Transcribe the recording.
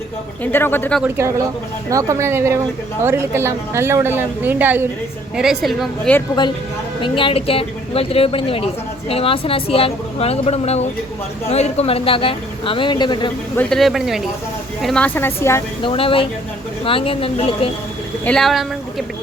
எந்த நோக்கத்திற்காக கொடுக்கிறார்களோ நோக்கமெல்லாம் நிறைவேறவும், அவர்களுக்கெல்லாம் நல்ல உடலும், நீண்ட ஆயுள், நிறை செல்வம், உயர்ப்புகழ், விஞ்ஞானடிக்க உங்கள் திருப்பணிந்து வேண்டியும். மேலும் ஆசனாசியால் வழங்கப்படும் உணவும் நோய் எதிர்க்கும் மருந்தாக அமைய வேண்டும் என்றும் உங்கள் திருப்பணிந்து வேண்டியும். மேலும் ஆசனாசியால் இந்த உணவை வாங்கிய நண்பர்களுக்கு எல்லா வளமும் கிடைக்கப்பெற்று.